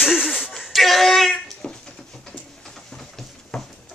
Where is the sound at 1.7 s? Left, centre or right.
Centre.